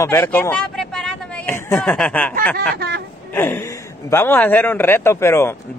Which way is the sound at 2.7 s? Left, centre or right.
Right.